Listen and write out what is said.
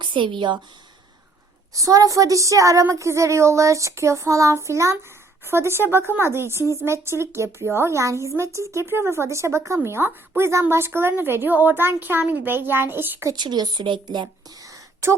Seviyor. Sonra Fadiş'i aramak üzere yollara çıkıyor falan filan. Fadiş'e bakamadığı için hizmetçilik yapıyor. Yani hizmetçilik yapıyor ve Fadiş'e bakamıyor. Bu yüzden başkalarını veriyor. Oradan Kamil Bey yani eşi kaçırıyor sürekli. Çok